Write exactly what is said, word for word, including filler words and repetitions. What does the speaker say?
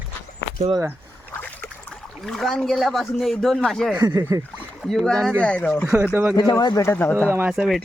तो बघा. युगान गेल्यापासून हे दोन मासे युगानच आहे तो. तो बघ. त्याच्यामुळे भेटत नव्हता. तो बघा, मासा भेट.